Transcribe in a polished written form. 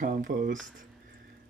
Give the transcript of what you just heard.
Compost.